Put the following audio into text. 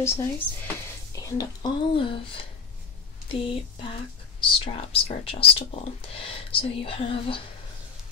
Is nice, and all of the back straps are adjustable. So you have